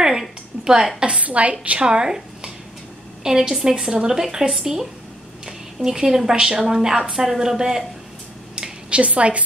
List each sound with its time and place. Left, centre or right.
0.0 s a sound: centre
1.2 s a woman's voice: right
1.9 s speech: right
3.3 s speech: centre
5.9 s speech: centre
9.0 s a woman's voice: right